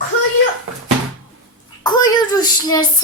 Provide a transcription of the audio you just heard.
Koyu rujları.